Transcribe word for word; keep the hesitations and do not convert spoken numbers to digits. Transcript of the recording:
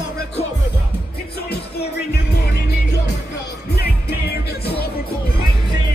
It's almost four in the morning and you're a nightmare. It's horrible right there.